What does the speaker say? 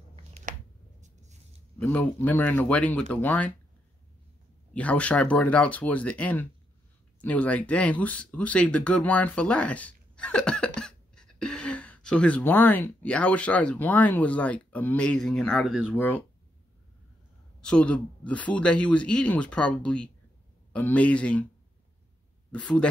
Remember in the wedding with the wine? Yahushua brought it out towards the end. And it was like, dang, who saved the good wine for last? So his wine, Yahushua's wine was like amazing and out of this world. So the food that he was eating was probably amazing. The food that